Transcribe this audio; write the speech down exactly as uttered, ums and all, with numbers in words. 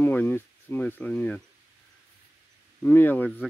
Ни смысла нет. Мелочь.